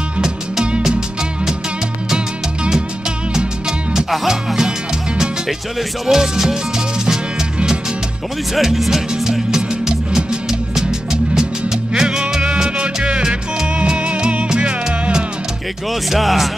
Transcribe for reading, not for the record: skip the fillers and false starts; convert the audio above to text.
Ajá. Échale sabor. ¿Cómo dice? Llegó la noche de cumbia. ¿Qué cosa?